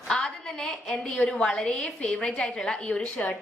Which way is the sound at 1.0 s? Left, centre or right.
Centre.